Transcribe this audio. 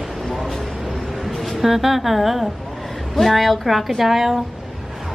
Nile crocodile.